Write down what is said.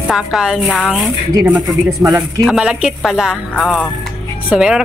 Takal ng Hindi naman to bigas, malagkit. Ah, malagkit pala. Oh. So meron.